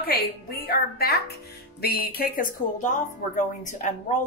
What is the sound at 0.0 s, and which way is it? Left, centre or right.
Speech, left.